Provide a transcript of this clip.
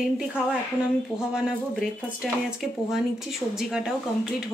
Green tea খাওয়া, এখন আমি পোহা বানাবো। ব্রেকফাস্টে আমি আজকে পোহা নিচ্ছি, সবজি কাটাও কমপ্লিট।